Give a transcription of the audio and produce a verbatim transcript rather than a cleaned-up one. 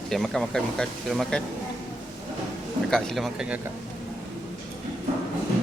Okay, makan, makan, makan. Sila makan. Kakak, sila makan, kakak.